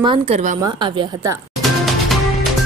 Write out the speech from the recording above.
સન્માન કરવામાં આવ્યા હતા.